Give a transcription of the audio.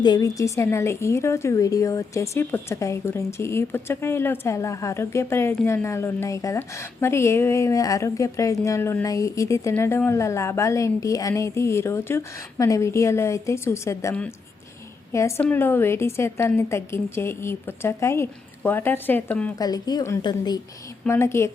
Deviji channel. ఈరోజు video వచ్చేసి పుచ్చకాయ గురించి. ఈ పుచ్చకాయలో చాలా ఆరోగ్య ప్రయోజనాలు ఉన్నాయి కదా. మరి ఏవేవి ఆరోగ్య ప్రయోజనాలు ఉన్నాయి, ఇది తినడం వల్ల లాభాలేంటి అనేది ఈరోజు మన వీడియోలో అయితే చూసేద్దాం. యాసంలో వేడి శాతాన్ని తగ్గించే ఈ పుచ్చకాయ వాటర్ శాతం కలిగి ఉంటుంది. మనకి.